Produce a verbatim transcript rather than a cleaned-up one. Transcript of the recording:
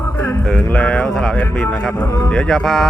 ถึงแล้วสำหรับแอดมินนะครับผมเดี๋ยวจะพา